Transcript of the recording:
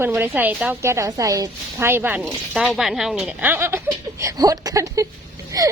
พิ่นบ่ได้ใส่เตาแก๊ส เอาใส่ไฟบ้าน เตาบ้านเฮานี่แหละ เอ้า เอ้า หดกัน